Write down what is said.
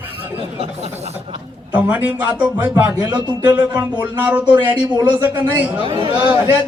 તમારી આ તો ભાઈ ભાગેલો તૂટેલો પણ બોલનારો તો રેડી બોલો છે કે નહીં? અલ્યા.